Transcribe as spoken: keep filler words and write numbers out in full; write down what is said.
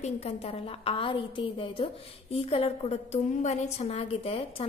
Pink ಅಂತಾರಲ್ಲ, ಆ ರೀತಿ ಇದೆ ಇದು. ಈ ಕಲರ್ ಕೂಡ ತುಂಬಾನೇ ಚೆನ್ನಾಗಿದೆ.